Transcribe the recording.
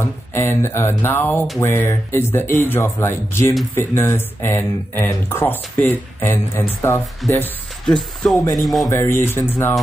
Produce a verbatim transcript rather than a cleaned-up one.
And uh, now where it's the age of like gym fitness and, and CrossFit and, and stuff, there's just so many more variations now.